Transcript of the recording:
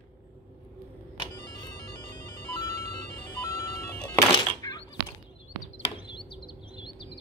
(no speech)